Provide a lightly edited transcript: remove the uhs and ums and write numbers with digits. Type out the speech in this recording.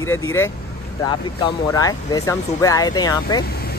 धीरे धीरे ट्रैफिक कम हो रहा है। वैसे हम सुबह आए थे यहाँ पे।